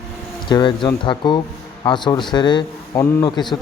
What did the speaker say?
কেউ একজন থাকুক, আঁচড় ছেড়ে অন্য কিছু।